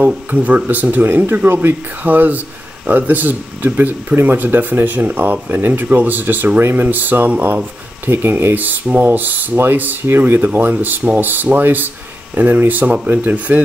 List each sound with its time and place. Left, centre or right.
0.0 s speech: right
1.0 s speech: right